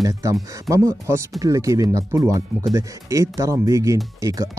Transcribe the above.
නැත්තම් මම හොස්පිටල් එකේ වෙන්නත් පුළුවන්. මොකද ඒ තරම් වේගයෙන් ඒක.